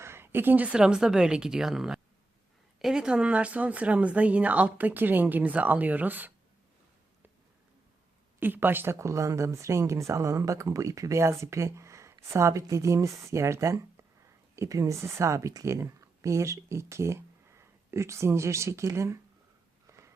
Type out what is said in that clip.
İkinci sıramız da böyle gidiyor hanımlar. Evet hanımlar, son sıramızda yine alttaki rengimizi alıyoruz. İlk başta kullandığımız rengimizi alalım. Bakın bu ipi, beyaz ipi sabitlediğimiz yerden ipimizi sabitleyelim. 1, 2, 3 zincir çekelim.